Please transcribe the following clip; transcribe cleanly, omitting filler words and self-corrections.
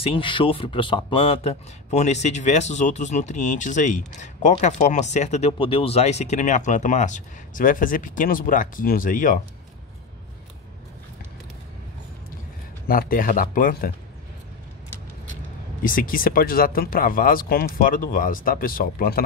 Enxofre para sua planta, fornecer diversos outros nutrientes aí. Qual que é a forma certa de eu poder usar isso aqui na minha planta, Márcio? Você vai fazer pequenos buraquinhos aí, ó, na terra da planta. Isso aqui você pode usar tanto para vaso como fora do vaso, tá, pessoal? Planta.